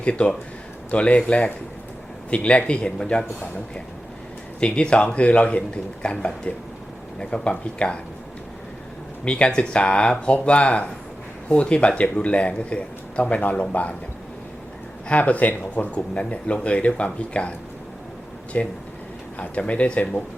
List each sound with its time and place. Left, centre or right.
0.0 s speech: centre
4.6 s speech: centre
9.2 s speech: centre
15.1 s speech: left
18.5 s speech: left